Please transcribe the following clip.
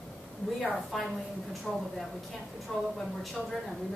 We are finally in control of that. We can't control it when we're children, and we